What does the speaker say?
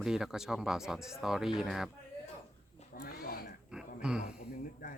ลี่แล้วก็ช่องบ่าวสอนสตอรี่นะครับ